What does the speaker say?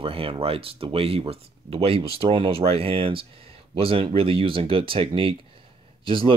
Overhand rights, the way he was throwing those right hands, wasn't really using good technique. Just look.